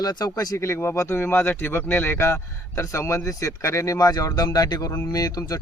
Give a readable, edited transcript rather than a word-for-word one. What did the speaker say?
चौकशी केली की बाबा तुम्ही माझं ठिबक नेलंय का, तर संबंधित शेतकऱ्यांनी माझ्यावर दमदाटी करून मी तुमचं.